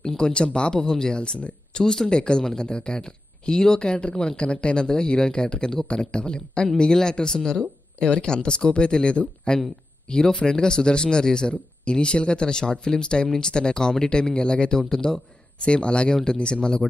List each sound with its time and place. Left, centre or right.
0.0 s speech: centre
4.4 s speech: left
15.6 s speech: left